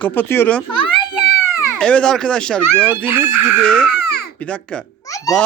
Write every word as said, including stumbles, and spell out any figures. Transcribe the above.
Kapatıyorum. Hayır. Evet arkadaşlar, gördüğünüz gibi, bir dakika.